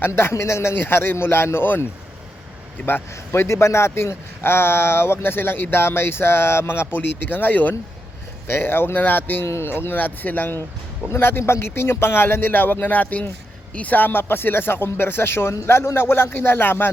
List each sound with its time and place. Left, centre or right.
0.1 s a man's voice: left